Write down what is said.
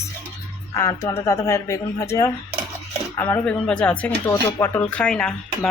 আর তোমাদের দাদা ভাইয়ের বেগুন ভাজা, আমারও বেগুন ভাজা আছে, কিন্তু ও তো পটল খায় না।